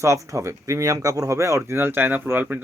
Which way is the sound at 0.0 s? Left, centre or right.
Right.